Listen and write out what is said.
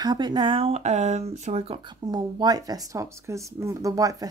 Habit now. So I've got a couple more white vest tops because the white vest